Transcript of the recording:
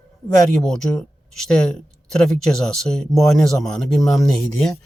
Vergi borcu, işte trafik cezası, muayene zamanı bilmem neyi diye.